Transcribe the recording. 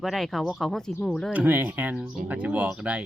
บ่ได้เขาว่าเขาเฮาสิฮู้เลย แม่นเขาจะบอกได้